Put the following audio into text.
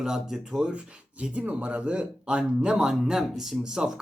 Gladyatör, 7 numaralı Annem Annem isimli safkan.